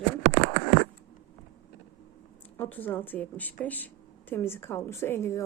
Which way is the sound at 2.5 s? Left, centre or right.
Centre.